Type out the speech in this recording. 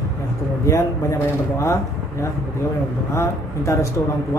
Ya, kemudian banyak-banyak berdoa, ya, ketiga banyak berdoa, minta restu orang tua.